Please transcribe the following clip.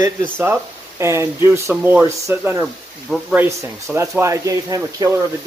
Get this up and do some more center bracing. So that's why I gave him a killer of a